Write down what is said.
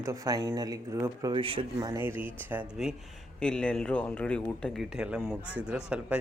Finally ಗೃಹ ಪ್ರವೇಶದ ಮನೆ ರೀಚ್ ಆದ್ವಿ. ಇಲ್ಲೆಲ್ಲರೂ ಆಲ್ರೆಡಿ ಊಟ ಗೀಟ ಎಲ್ಲ ಮುಗಿಸಿದ್ರು. ಸ್ವಲ್ಪ.